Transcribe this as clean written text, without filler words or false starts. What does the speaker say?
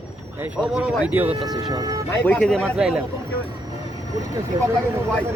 এই সব ভিডিও করতেছি সব। পরীক্ষা দিয়ে মাত্র আইলাম।